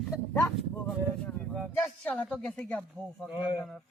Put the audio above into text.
যা, বউ পাগলা। যা শালা তো গেছে গিয়া বউ পাগলা।